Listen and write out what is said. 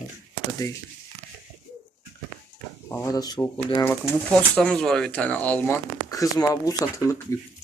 Da değil. Hava da soğuk oluyor. Yani bakın bu postamız var bir tane Alman. Kızma, bu satılık bir.